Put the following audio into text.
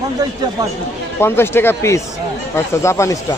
50 টাকা পিস। আচ্ছা, জাপানিজটা।